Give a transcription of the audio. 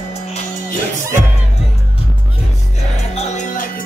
Keep staring, keep staring. Only like.